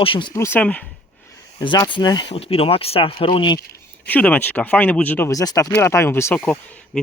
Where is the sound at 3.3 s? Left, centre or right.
Left.